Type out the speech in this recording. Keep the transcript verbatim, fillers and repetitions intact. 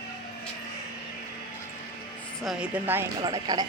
So இதுதான் எங்களோட கடை.